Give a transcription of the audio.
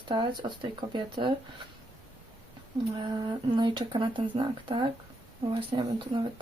Od tej kobiety. No i czeka na ten znak, tak? No właśnie, ja bym tu nawet